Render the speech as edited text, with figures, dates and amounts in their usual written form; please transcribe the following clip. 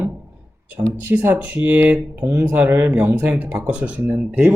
전치사 뒤에 동사를 명사 형태 바꿔 쓸 수 있는 대부분.